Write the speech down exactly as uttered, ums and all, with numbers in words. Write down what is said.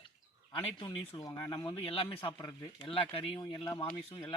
அனைத்து உண்ணின்னு சொல்லுவாங்க. நம்ம வந்து எல்லாமே சாப்பிட்றது, எல்லா கறியும் எல்லா மாமிசும் எல்லா.